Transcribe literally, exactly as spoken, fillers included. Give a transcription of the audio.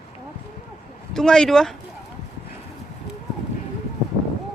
뚱아, 이리 와.